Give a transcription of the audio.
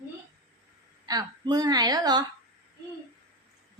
อ้าวมือหายแล้วเหรอ